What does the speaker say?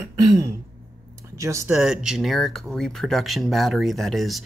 Just a generic reproduction battery that is